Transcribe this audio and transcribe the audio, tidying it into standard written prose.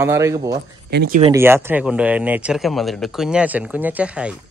മാന്നാറേക്ക് പോവാം. എനിക്ക് വേണ്ടി യാത്രയെ കൊണ്ട് എന്നെ ചെറുക്കൻ വന്നിട്ടുണ്ട്, കുഞ്ഞാച്ചൻ. കുഞ്ഞാച്ച ഹായ്.